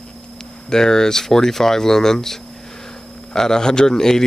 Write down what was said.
There is 45 lumens. At 180